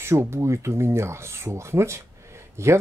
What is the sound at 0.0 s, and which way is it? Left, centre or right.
Speech, right.